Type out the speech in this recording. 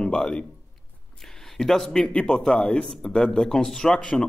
Body. It has been hypothesized that the construction